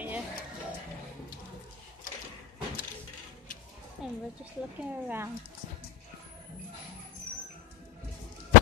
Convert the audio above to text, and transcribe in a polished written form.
And we're just looking around.